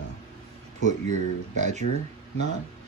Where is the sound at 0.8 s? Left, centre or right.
Right.